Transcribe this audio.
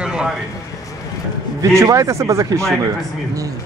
Відчуваєте себе захищеною? Ні.